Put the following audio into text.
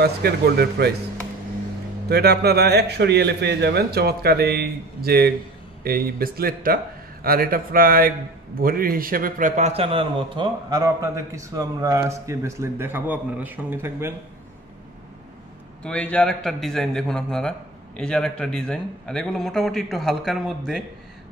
আজকের গোল্ডের প্রাইস। তো এটা আপনারা 100 রিয়েলে পেয়ে যাবেন চমৎকার এই যে এই ব্রেসলেটটা। আর এটা প্রায় ভরির হিসেবে প্রায় 5 আনার মতো। আরও আপনাদের কিছু আমরা আজকে ব্রেসলেট দেখাবো, আপনারা সঙ্গে থাকবেন। তো এই যে আর একটা ডিজাইন দেখুন আপনারা, এই যে আর একটা ডিজাইন। আর এগুলো মোটামুটি একটু হালকার মধ্যে।